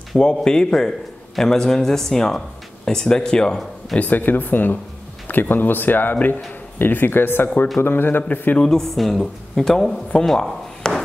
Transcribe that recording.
O wallpaper é mais ou menos assim, ó. Esse daqui, ó. Esse daqui do fundo. Porque quando você abre, ele fica essa cor toda, mas eu ainda prefiro o do fundo. Então, vamos lá.